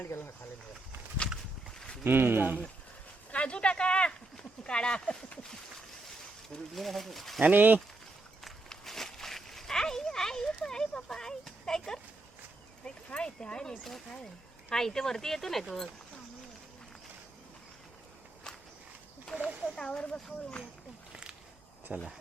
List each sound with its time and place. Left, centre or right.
0.0 s speech: left
2.0 s speech: right
3.3 s speech: left
6.7 s speech: centre
7.4 s speech: right
8.7 s a sound: centre
12.8 s speech: centre
13.8 s speech: centre
19.3 s speech: left
19.7 s speech: centre
21.1 s walk: centre
21.9 s speech: centre